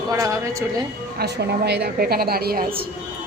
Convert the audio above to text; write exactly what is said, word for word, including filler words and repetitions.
করা হবে চুলে। আর সোনামাই দেখো এখানে দাঁড়িয়ে আছে।